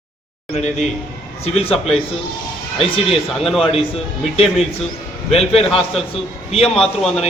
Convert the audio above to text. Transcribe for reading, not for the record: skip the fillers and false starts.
అనేది civil supplies, ICDS, anganwadis, mid day meals, welfare hostels, PM Matru Vandana.